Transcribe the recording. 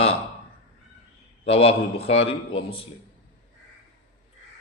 ரவாஹுல் புகாரி வ முஸ்லிம்.